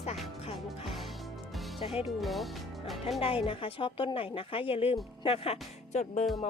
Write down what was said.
3ค่ะลูกค้า จะให้ดูเนาะท่านใดนะคะ ชอบต้นไหนนะคะ อย่าลืมนะคะ จดเบอร์มา